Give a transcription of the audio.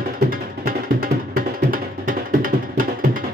(no speech)